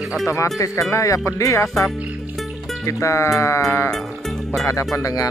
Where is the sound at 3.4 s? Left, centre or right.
Left.